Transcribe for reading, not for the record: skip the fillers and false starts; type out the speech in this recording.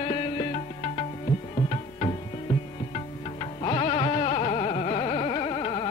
(no speech)